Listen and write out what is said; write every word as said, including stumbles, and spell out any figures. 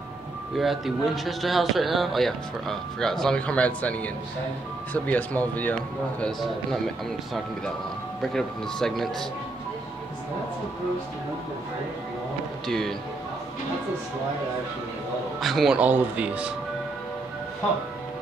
We are at the Winchester House right now. Oh yeah, for, uh, forgot. Zombie Comrade signing in. This will be a small video because I'm not. I'm it's not gonna be that long. Break it up into segments. Is that supposed to be the Dude. That's a slide actually. I want all of these. Huh.